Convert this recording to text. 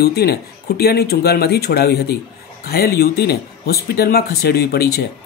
યુવતીને ખૂટિયાની ચુંગાલમાંથી છોડાવી હતી. ઘાયલ યુવતીને હોસ્પિટલમાં ખસેડવી પડી છે.